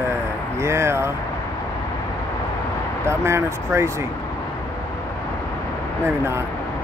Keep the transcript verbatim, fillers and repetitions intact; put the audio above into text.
Yeah. That man is crazy. Maybe not.